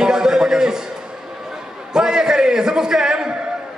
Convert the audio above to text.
Приготовились. Поехали, запускаем.